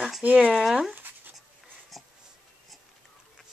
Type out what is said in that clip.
Yeah.